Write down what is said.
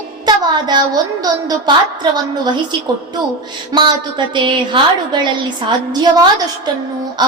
ಮುಕ್ತವಾದ ಒಂದೊಂದು ಪಾತ್ರವನ್ನು ವಹಿಸಿಕೊಟ್ಟು ಮಾತುಕತೆ, ಹಾಡುಗಳಲ್ಲಿ ಸಾಧ್ಯವಾದಷ್ಟನ್ನು.